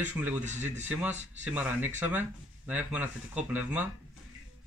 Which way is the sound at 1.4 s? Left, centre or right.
Centre.